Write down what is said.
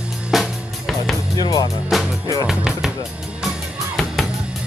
А, тут Нирвана. Нирвана. Да.